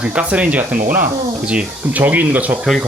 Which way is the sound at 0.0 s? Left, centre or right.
Centre.